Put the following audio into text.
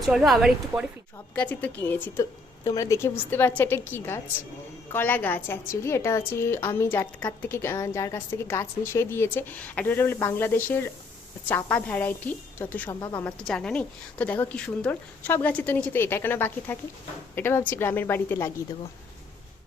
চলো আবার একটু পরে। সব গাছই তো কিনেছি, তো তোমরা দেখে বুঝতে পারছো এটা কি গাছ, কলা গাছ। অ্যাকচুয়ালি এটা হচ্ছে আমি যার কাছ থেকে গাছ নিই সে দিয়েছে। এটা হলো বাংলাদেশের চাপা ভ্যারাইটি, যত সম্ভব, আমার তো জানা নেই। তো দেখো কি সুন্দর, সব গাছে তো নিচে, তো এটা কেন বাকি থাকে? এটা ভাবছি গ্রামের বাড়িতে লাগিয়ে দেবো।